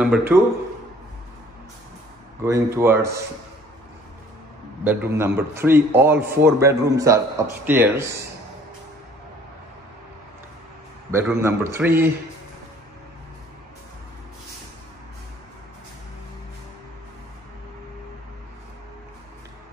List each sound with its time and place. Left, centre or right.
0.0 s speech: centre
2.4 s a man's voice: centre
4.8 s a man's voice: centre
11.1 s a man's voice: centre